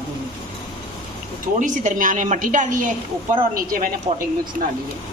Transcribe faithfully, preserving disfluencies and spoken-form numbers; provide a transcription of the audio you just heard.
थोड़ी सी दरमियान में मट्टी डाली है ऊपर और नीचे मैंने पॉटिंग मिक्स डाली है।